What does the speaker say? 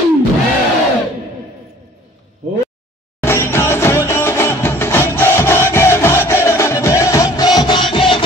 (no speech)